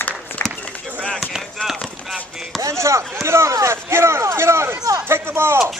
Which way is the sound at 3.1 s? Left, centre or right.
Right.